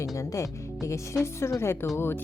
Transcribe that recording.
있는데 이게 실수를 해도.